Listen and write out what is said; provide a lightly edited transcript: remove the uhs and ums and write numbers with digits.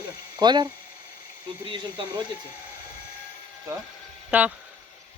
Колір? Тут ріжем, там родяться? Так? Так.